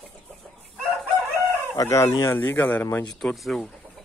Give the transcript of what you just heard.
A galinha ali, galera, mãe de todos, eu